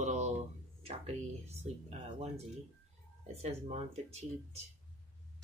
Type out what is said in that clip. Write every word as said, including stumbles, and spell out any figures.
Little chocolatey sleep uh, onesie. It says Mon Petit.